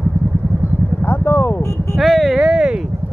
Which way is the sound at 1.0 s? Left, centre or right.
Left.